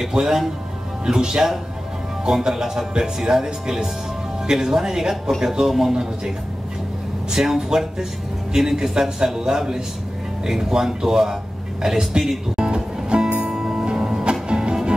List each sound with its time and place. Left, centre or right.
0.1 s speech: centre
12.6 s music: right